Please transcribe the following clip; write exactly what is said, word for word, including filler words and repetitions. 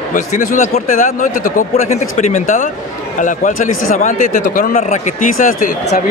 Pues tienes una corta edad, ¿no? Y te tocó pura gente experimentada, a la cual saliste avante, te tocaron unas raquetizas, te